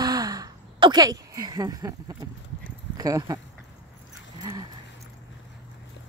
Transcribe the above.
Okay.